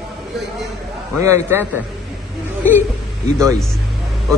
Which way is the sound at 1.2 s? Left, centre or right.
Centre.